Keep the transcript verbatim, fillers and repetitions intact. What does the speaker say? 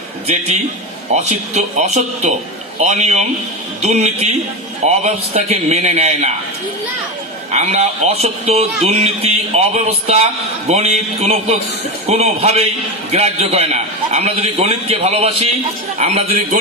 যেটি অসত্য অসত্য অনিয়ম, দুর্নীতি, অব্যবস্থাকে মেনে নেয় না। আমরা অসত্য, দুর্নীতি, অব্যবস্থা গণিত কোনো কোনোভাবেই গ্রাহ্য করে না। আমরা যদি গণিতকে ভালোবাসি, আমরা যদি।